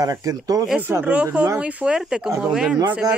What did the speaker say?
Para que entonces es un rojo muy fuerte, como ven, se ve.